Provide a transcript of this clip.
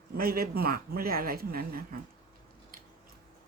ไม่ได้หมักไม่ได้อะไรทั้งนั้นนะคะ